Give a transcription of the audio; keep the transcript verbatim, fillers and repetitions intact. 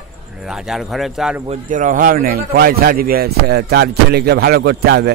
রাজার ঘরে তো আর বৈদ্যের অভাব নেই, পয়সা দিবে, তার ছেলেকে ভালো করতে হবে।